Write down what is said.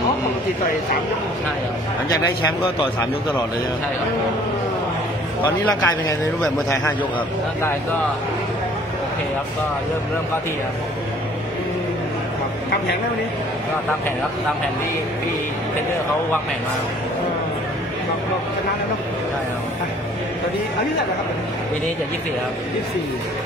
อ๋อปกติต่อย3 ยก ใช่ครับ หลังจากได้แชมป์ก็ต่อย3 ยกตลอดเลยใช่ไหม ใช่ครับ ตอนนี้ร่างกายเป็นไงในรูปแบบมวยไทย5 ยกครับ ร่างกายก็โอเคครับก็เริ่มเข้าที่ครับ ครับตามแผนไหมวันนี้ ก็ตามแผนครับตามแผนที่พี่เทรนเนอร์เขาวางแผนมา เราชนะแล้วเนาะ ใช่ครับ ตอนนี้อายุเท่าไหร่ครับ ปีนี้จะ24ครับ 24